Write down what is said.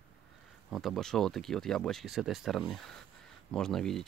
Вот обошел вот такие вот яблочки с этой стороны. Можно видеть.